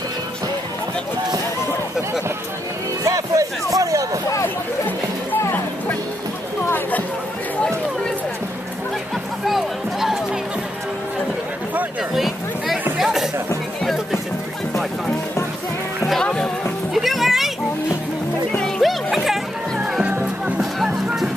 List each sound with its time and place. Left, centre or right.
3.1 s a sound: right
6.6 s a sound: left
9.5 s music: centre
12.1 s a sound: centre
12.9 s music: centre
16.2 s music: centre
16.9 s music: centre
18.6 s music: centre
20.1 s music: right